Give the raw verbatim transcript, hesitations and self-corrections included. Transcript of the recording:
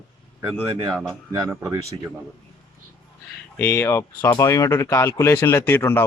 എന്ന് തന്നെയാണ് ഞാൻ പ്രതീക്ഷിക്കുന്നത്. ഈ ഓ, സ്വാഭാവികമായിട്ടൊരു കാൽക്കുലേഷനിൽ എത്തിയിട്ടുണ്ടാവും.